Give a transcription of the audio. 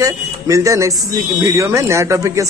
मिलते हैं next video में नया टॉपिक के।